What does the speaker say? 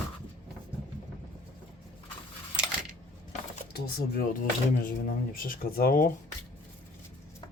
To sobie odłożymy, żeby nam nie przeszkadzało.